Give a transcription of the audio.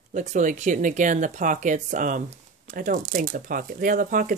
Looks really cute. And again, the pockets, I don't think the pockets, yeah, the pockets